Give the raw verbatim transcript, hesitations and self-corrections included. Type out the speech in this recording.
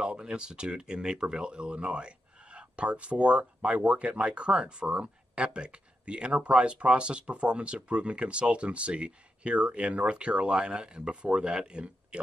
Development Institute in Naperville, Illinois. Part four, my work at my current firm, EPPIC, the Enterprise Process Performance Improvement Consultancy here in North Carolina and before that in